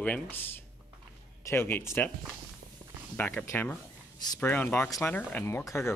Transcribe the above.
Rims, tailgate step, backup camera, spray-on box liner, and more cargo.